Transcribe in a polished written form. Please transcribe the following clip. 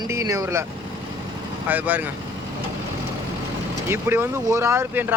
வண்டி நெவரில் அது பாருங்க. இப்படி வந்து ஒரு ஆர்பிஎம்.